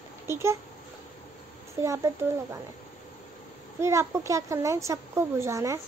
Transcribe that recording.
ठीक है। फिर यहाँ पे 2 लगाना है। फिर आपको क्या करना है, सबको बुझाना है।